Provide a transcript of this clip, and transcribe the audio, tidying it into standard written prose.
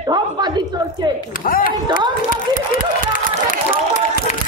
ঢপবাজি চলছে। এই ঢপবাজির বিরুদ্ধে আমাদের।